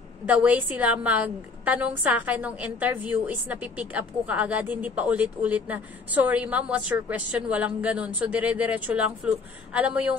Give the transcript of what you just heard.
The way sila magtanong sa akin nung interview is napipick up ko kaagad, hindi pa ulit-ulit na, "Sorry ma'am, what's your question?" Walang ganun. So, dire-diretso lang, alam mo yung